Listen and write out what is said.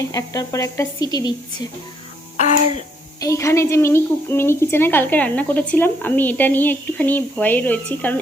একটার পর একটা সিটি দিচ্ছে। আর এইখানে যে মিনি কিচেনে কালকে রান্না করেছিলাম, আমি এটা নিয়ে একটুখানি ভয়ে রয়েছি, কারণ